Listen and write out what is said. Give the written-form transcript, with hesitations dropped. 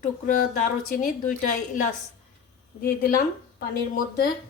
টুকরো দারুচিনি, দুইটা এলাচ দিয়ে দিলাম পানির মধ্যে।